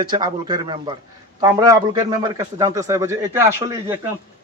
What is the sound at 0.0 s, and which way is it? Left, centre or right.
A man's voice, centre.